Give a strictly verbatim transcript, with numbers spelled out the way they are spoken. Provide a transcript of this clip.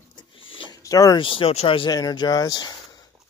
Starter still tries to energize.